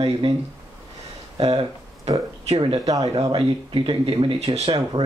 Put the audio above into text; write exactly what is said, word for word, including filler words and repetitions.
Evening. Uh, but during the day, though, you, you didn't get a minute to yourself, really.